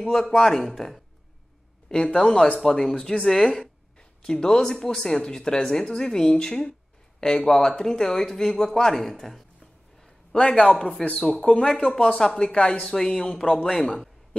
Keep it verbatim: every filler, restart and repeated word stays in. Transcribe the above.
quarenta. Então, nós podemos dizer que doze por cento de trezentos e vinte é igual a trinta e oito vírgula quarenta. Legal, professor, como é que eu posso aplicar isso aí em um problema?